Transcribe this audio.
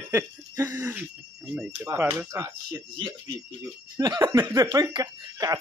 Nei te pa te Ka chhiat ziah bik hi chu. Nei te pa ka.